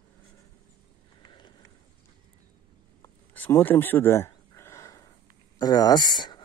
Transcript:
Смотрим сюда. Раз.